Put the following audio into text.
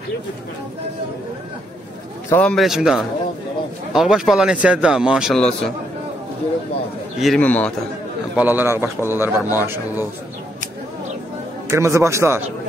Salam aleyküm da. Ağbaş bala neçədir da, maşallah olsun. 20 manata. Balalar, ağbaş balalar var, maşallah olsun. Qırmızı başlar.